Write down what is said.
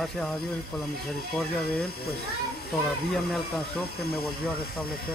Gracias a Dios y por la misericordia de Él, pues todavía me alcanzó que me volvió a restablecer.